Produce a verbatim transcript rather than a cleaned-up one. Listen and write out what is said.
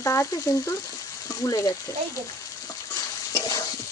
আছে কিন্তু গুলে গেছে।